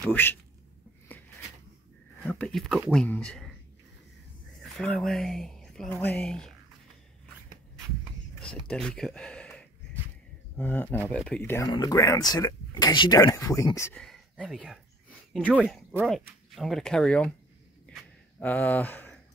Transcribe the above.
Bush. I bet you've got wings. Fly away, fly away. So delicate. No, I better put you down on the ground so that in case you don't have wings. There we go. Enjoy. Right, I'm going to carry on.